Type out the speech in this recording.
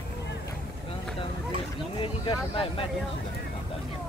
钢蛋应该是卖东西的钢蛋。